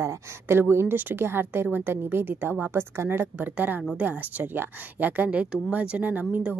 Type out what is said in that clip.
ತೆಲುಗು ಇಂಡಸ್ಟ್ರಿಗೆ ಹಾಡ್ತಾ ಇರುವಂಥ ನಿವೇದಿತಾ ವಾಪಸ್ ಕನ್ನಡಕ್ಕೆ ಬರ್ತಾರಾ ಅನ್ನೋದೇ ಆಶ್ಚರ್ಯ. ಯಾಕಂದರೆ ತುಂಬ ಜನ ನಮ್ಮಿಂದ.